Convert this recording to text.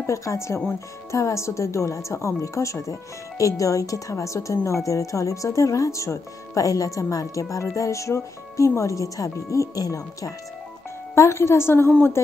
به قتل اون توسط دولت آمریکا شده، ادعایی که توسط نادر طالبزاده رد شد و علت مرگ برادرش رو بیماری طبیعی اعلام کرد. برخی رسانه ها مدعی